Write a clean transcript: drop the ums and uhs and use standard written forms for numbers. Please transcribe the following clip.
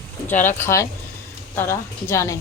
যারা খায় তারা জানে।